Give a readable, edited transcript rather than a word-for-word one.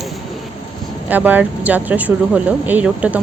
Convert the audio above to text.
আবার যাত্রা শুরু হলো। এই রোডটা।